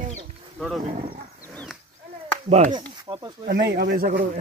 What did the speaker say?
बस नहीं, अब ऐसा करो।